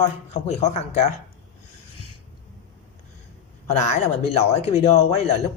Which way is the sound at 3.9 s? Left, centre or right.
Left.